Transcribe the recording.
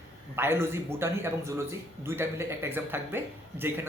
Biology, botany এবং zoology দুইটা মিলে একটা এক্সাম থাকবে, যেখানে।